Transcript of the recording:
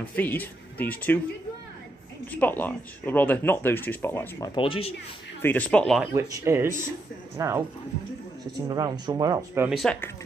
Feed these two spotlights, or rather not those two spotlights, my apologies. Feed a spotlight which is now sitting around somewhere else. Bear me a sec.